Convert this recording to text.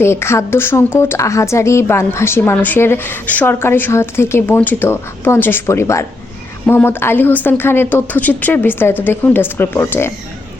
খাদ্য সংকট, আহাজারি, বানভাসী মানুষের সরকারি সহায়তা থেকে বঞ্চিত 50 পরিবার। মোহাম্মদ আলী হোসেন খানের তথ্যচিত্রে বিস্তারিত দেখুন ডেস্ক রিপোর্টে।